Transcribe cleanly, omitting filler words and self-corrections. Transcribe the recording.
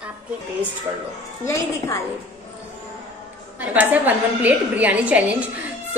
आपके टेस्ट कर लो, यही दिखा ले। हमारे पास है 1 1 plate biryani challenge.